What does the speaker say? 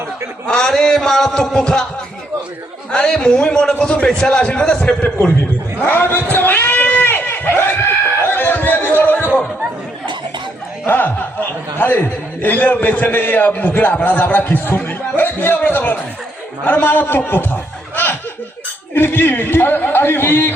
আরে মারাত্মক কথা। আরে মুই মনে করছো বেচালা আসিল বোধহয় সেপ টেপ করবি বোধহয়। হ্যাঁ, বেচে ভাই। এই, এই, মোর বিয়া দিবার ওইরকম। হ্যাঁ, আরে এইলা বেচে নেই, মুখের আবড়া জাবড়া কিচ্ছু নেই। এই, কি আমরা যাবো না? আরে মারাত্মক কথা। এটা কি, কি? আরে কি?